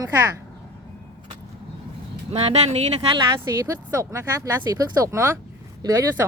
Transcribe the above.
ค่ะ มาด้านนี้นะคะ ราศีพฤษภนะคะ ราศีพฤษภเนาะเหลืออยู่